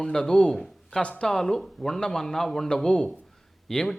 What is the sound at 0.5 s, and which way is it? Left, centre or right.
A man's voice, centre.